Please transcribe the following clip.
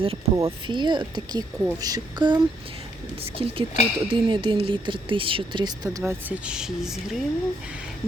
Профі, такий ковшик. Скільки тут? 1,1 літр, 1326 гривень.